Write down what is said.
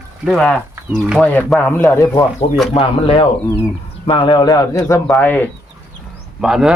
ได้ว่า พ่ออยากบ้ามันแล้วเด้พ่อ ผมอยากบ้ามันแล้ว ม้างแล้วแล้วยังสำบาย บาดนั้